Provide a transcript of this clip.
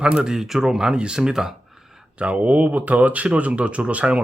바늘이 주로 많이 있습니다. 자, 5호부터 7호 정도 주로 사용을.